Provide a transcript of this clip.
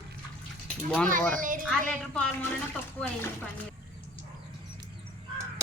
బాగుంది కూర. 6 లీటర్ పాలు మూలన తక్కువ అయింది పన్నీర్.